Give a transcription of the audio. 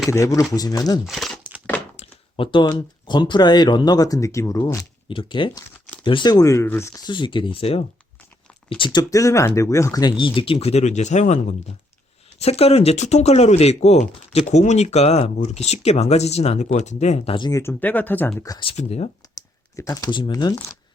이렇게 내부를 보시면은 어떤 건프라의 러너 같은 느낌으로 이렇게 열쇠고리를 쓸 수 있게 돼 있어요. 직접 뜯으면 안 되고요. 그냥 이 느낌 그대로 이제 사용하는 겁니다. 색깔은 이제 투톤 컬러로 돼 있고 이제 고무니까 뭐 이렇게 쉽게 망가지진 않을 것 같은데 나중에 좀 때가 타지 않을까 싶은데요. 이렇게 딱 보시면은.